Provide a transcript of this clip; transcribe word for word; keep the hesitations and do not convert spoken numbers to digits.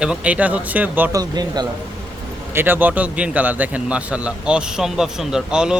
এবং এটা হচ্ছে bottle green colour, এটা bottle green colour. দেখেন মাশাআল্লাহ অসম্ভব সুন্দর, অল।